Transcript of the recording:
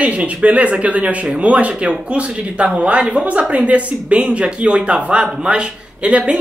E aí, gente, beleza? Aqui é o Daniel Chermont, aqui é o curso de guitarra online. Vamos aprender esse bend aqui oitavado, mas ele é bem